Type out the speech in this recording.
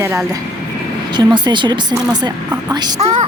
Herhalde. Şöyle masaya şöyle bir seni masaya açtı.